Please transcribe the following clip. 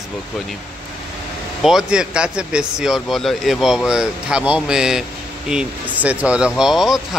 بکنیم. با دقت بسیار بالا تمام این ستاره ها.